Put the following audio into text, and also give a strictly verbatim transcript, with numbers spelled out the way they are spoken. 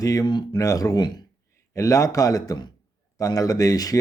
ഗാന്ധിയും നെഹ്റുവും എല്ലാ കാലത്തും തങ്ങളുടെ ദേശീയ.